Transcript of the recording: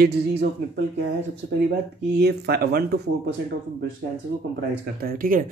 Disease of nipple क्या है? सबसे पहली बात कि ये 1 to 4% of breast cancer को कंप्राइज करता है, ठीक है।